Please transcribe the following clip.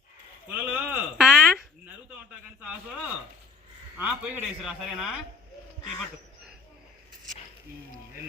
పొలలు నరుగుతూ ఉంటా కానీ సాసు పొయ్యి కడేసిరా, సరేనా? చేపట్టు.